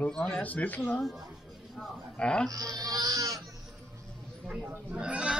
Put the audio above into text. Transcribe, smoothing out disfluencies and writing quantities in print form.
Schnitzel, ne? Ja.